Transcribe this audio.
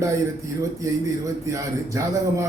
2025-26 ஜாதகமாக.